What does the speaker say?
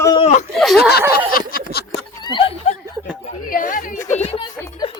ಯಾರು ಇದು?